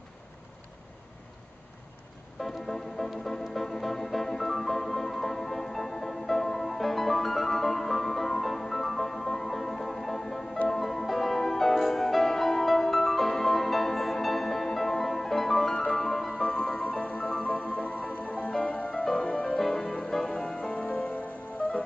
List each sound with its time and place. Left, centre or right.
2.4 s music: centre
15.7 s music: centre
16.3 s music: left
16.8 s music: left
20.7 s music: left